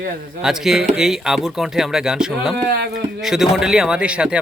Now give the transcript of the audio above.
আজকে এই আবুর কণ্ঠে আমরা গান শুনলাম। শুধু মণ্ডলী, আমাদের সাথে।